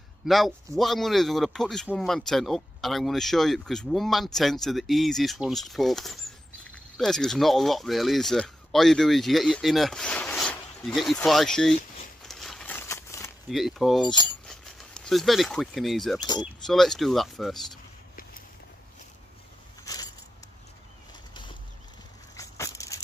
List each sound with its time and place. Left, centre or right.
0.2 s speech: centre
12.2 s a sound: centre
13.5 s speech: centre
14.0 s speech: centre
14.5 s speech: centre
16.2 s speech: centre
16.6 s speech: centre
19.8 s a sound: centre
21.3 s a sound: left